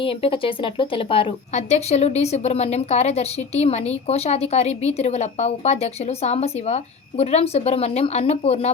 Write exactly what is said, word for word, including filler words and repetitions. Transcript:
ఎంపిక చేసినట్లు తెలిపారు. అధ్యక్షులు డి సుబ్రహ్మణ్యం, కార్యదర్శి టి మణి, కోశాధికారి బి తిరుమలప్ప, ఉపాధ్యక్షులు సాంబశివ, గుర్రం సుబ్రహ్మణ్యం, అన్నపూర్ణ.